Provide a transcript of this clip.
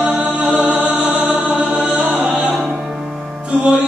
Твої.